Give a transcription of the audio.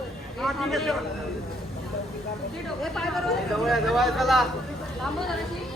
जवळ जवळ चला.